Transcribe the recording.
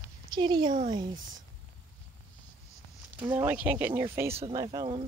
Kitty eyes. No, I can't get in your face with my phone.